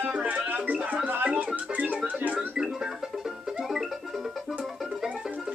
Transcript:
Alright, I'm sorry. I won't be producing the Jerry Springer.